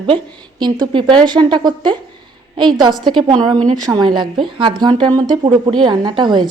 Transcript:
কিন্তু প্রিপারেশানটা করতে এই 10 থেকে 15 মিনিট সময় লাগবে। আধ ঘন্টার মধ্যে পুরোপুরি রান্নাটা হয়ে যায়।